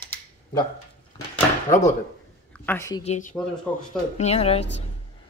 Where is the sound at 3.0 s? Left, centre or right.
Left.